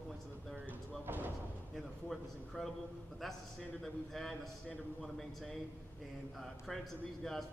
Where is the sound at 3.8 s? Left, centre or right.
Centre.